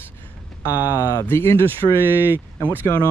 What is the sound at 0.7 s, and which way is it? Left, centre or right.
Speech, right.